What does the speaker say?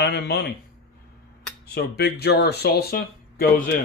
Time and money. So big jar of salsa goes in.